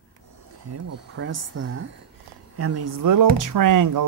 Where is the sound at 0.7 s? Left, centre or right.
Right.